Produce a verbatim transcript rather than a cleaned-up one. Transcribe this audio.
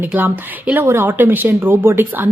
பண்ணிக்கலாம். இல்லை ஒரு ஆட்டோமேஷன், ரோபோட்டிக்ஸ். அந்த.